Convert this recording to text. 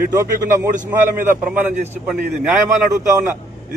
ఈ టోపీకున్న 3 సింహాల మీద ప్రమాణం చేసి చెప్పండి, ఇది న్యాయమని అడుగుతా ఉన్నా.